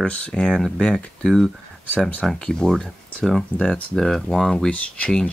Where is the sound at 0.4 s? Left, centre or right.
Centre.